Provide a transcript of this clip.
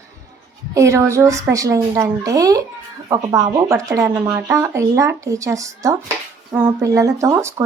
ఈరోజు స్పెషల్ ఏంటంటే ఒక బాబు బర్త్డే అన్నమాట. ఇలా టీచర్స్తో పిల్లలతో స్కూల్.